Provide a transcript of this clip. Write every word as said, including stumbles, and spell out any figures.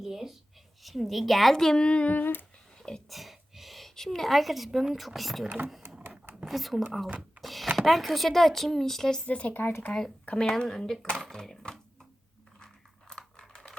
Şimdi geldim. Evet. Şimdi arkadaşlar, ben bunu çok istiyordum. Ve sonu aldım. Ben köşede açayım, minişleri size teker teker kameranın önünde gösteririm.